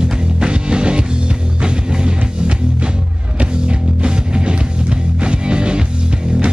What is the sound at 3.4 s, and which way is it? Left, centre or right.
Music, right.